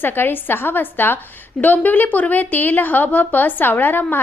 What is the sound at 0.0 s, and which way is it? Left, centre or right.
A woman's voice, left.